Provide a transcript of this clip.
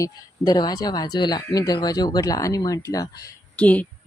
दरवाजा वाजवला. मी दरवाजा उघडला आणि म्हटलं की.